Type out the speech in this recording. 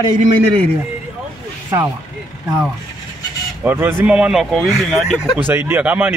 Irima-inĩ rĩrĩa. Sawa. Sawa. Watu wazima mwana wako willing hadi kukusaidia kama ni.